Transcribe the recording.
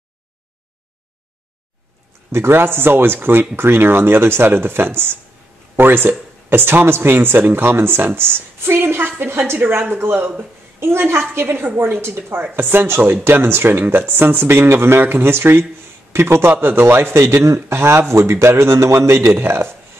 The grass is always greener on the other side of the fence. Or is it? As Thomas Paine said in Common Sense, Freedom hath been hunted around the globe. England hath given her warning to depart. Essentially demonstrating that since the beginning of American history, people thought that the life they didn't have would be better than the one they did have.